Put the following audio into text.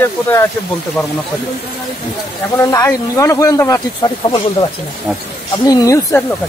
কোথায় আছে বলতে পারবো না সঠিক। এখনো না নিবানো পর্যন্ত আমরা ঠিক সঠিক খবর বলতে পারছি না। আপনি নিউজের লোক।